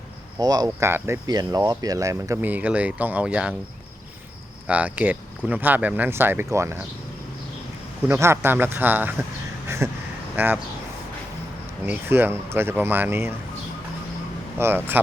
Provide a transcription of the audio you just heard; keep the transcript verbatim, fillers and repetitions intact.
เพราะว่าโอกาสได้เปลี่ยนล้อเปลี่ยนอะไรมันก็มีก็เลยต้องเอายาง เกรดคุณภาพแบบนั้นใส่ไปก่อนนะครับ คุณภาพตามราคา นะครับ อันนี้เครื่องก็จะประมาณนี้นะ ก็ขับ